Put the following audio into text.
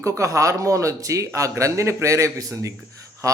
ఇంకొక హార్మోన్ వచ్చి ఆ గ్రంథిని ప్రేరేపిస్తుంది.